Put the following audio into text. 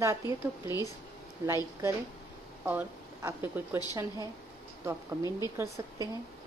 आती है तो प्लीज़ लाइक करें और आपके कोई क्वेश्चन है तो आप कमेंट भी कर सकते हैं।